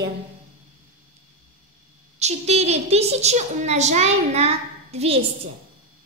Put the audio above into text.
4000 умножаем на 200.